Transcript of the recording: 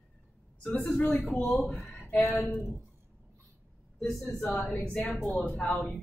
So this is really cool, and this is an example of how you